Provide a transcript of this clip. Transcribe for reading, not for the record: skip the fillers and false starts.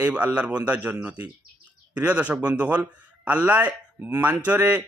এই আল্লাহর বন্দা জন্নতি। প্রিয় দর্শক বন্ধু হল, আল্লাহ মাঞ্চরে।